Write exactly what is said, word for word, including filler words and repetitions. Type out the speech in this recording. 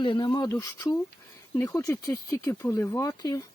Нема дощу, не хочеться стільки поливати.